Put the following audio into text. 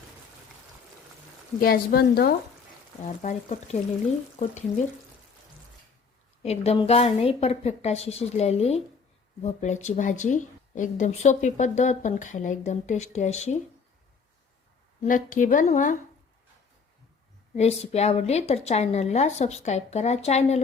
Gas बंद. यावर बारीक कट केलेली कोथिंबीर. एकदम गाळ नाही, परफेक्ट अशी शिजलेली भोपळ्याची भाजी. एकदम सोपी पद्धत, पण खायला एकदम टेस्टी अशी. नक्की बनवा. रेसिपी आवडली तर चॅनलला सबस्क्राईब करा. चॅनल.